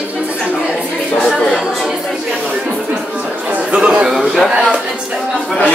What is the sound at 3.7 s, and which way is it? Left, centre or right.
Speech, centre.